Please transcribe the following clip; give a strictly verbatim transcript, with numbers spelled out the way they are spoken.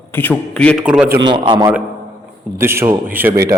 কিছু ক্রিয়েট করবার জন্য আমার উদ্দেশ্য হিসেবে এটা।